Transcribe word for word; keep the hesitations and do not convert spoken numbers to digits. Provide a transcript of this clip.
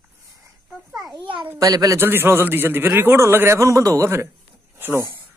पहले पहले जल्दी सुनाओ, जल्दी जल्दी, फिर रिकॉर्ड होने लग रहा है, फोन बंद होगा फिर। सुनो।